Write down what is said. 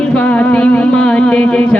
ഫാത്തിമാന്റെ.